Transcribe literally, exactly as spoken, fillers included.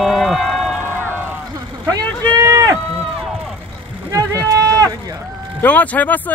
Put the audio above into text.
정현 씨! 안녕하세요. 영화 잘 봤어요.